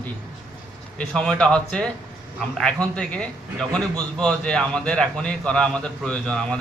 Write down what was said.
এই সময়টা হচ্ছে আমরা এখন থেকে যখনই বুঝবো যে আমাদের এখনই করা আমাদের প্রয়োজন, আমাদের।